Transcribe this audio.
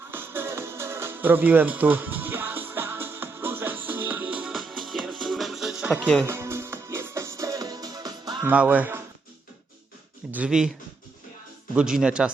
Robiłem tu takie małe drzwi. Godzinę czasu.